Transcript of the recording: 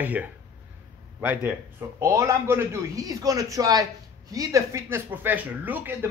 Here, right there. So all I'm gonna do, he's gonna try, he's the fitness professional. Look at the